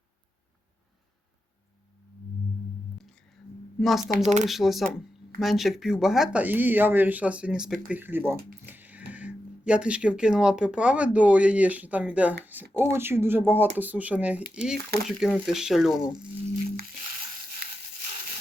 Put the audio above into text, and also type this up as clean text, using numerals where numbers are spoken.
У нас там залишилося менше як пів багета, і я вирішила сьогодні спекти хліба. Я трішки вкинула приправи до яєчні, там йде овочів дуже багато сушених, і хочу кинути ще льону.